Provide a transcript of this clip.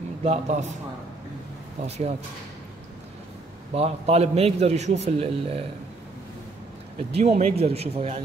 لا، طافيات. الطالب ما يقدر يشوف ال demo، ما يقدر يشوفه يعني.